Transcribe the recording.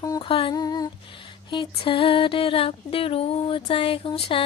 ของขวัญ ให้เธอได้รับได้รู้ว่าใจของฉัน